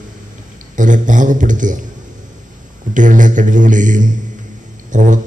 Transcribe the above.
അവരെ പാകപ്പെടുത്തുക, കുട്ടികളുടെ കഴിവുകളെയും.